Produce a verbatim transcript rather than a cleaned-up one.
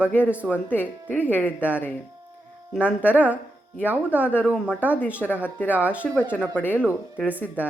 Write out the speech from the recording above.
ಬಗೆಹರಿಸುವಂತೆ ತಿಳಿ ಹೇಳಿದ್ದಾರೆ. ನಂತರ ಯಾವುದಾದರೂ ಮಠಾಧೀಶರ ಹತ್ತಿರ ಆಶೀರ್ವಚನ ಪಡೆಯಲು ತಿಳಿಸಿದ್ದಾರೆ.